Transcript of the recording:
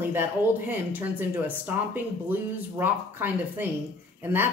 that old hymn turns into a stomping blues rock kind of thing, and that's